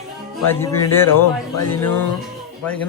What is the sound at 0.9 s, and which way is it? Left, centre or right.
A man's voice, centre.